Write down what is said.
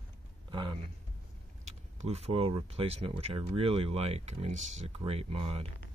Blue foil replacement, which I really like. I mean, this is a great mod.